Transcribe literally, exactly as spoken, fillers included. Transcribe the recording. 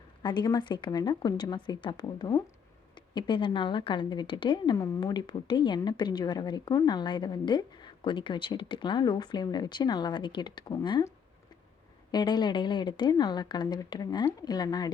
அதிகமாக சேர்க்க வேண்டாம், கொஞ்சமாக சேர்த்தா போதும். இப்போ இதை நல்லா கலந்து விட்டுட்டு நம்ம மூடி போட்டு எண்ணெய் பிரிஞ்சு வர வரைக்கும் நல்லா இதை வந்து கொதிக்க வச்சு எடுத்துக்கலாம். லோ ஃப்ளேமில் வச்சு நல்லா வதக்கி எடுத்துக்கோங்க. இடையில இடையில எடுத்து நல்லா கலந்து விட்டுருங்க, இல்லைன்னா அடி.